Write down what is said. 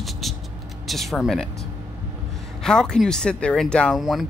Just for a minute. How can you sit there and down one